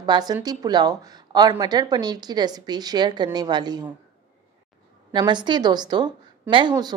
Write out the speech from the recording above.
बासंती पुलाव और मटर पनीर की रेसिपी शेयर करने वाली हूँ। नमस्ते दोस्तों, मैं हूँ।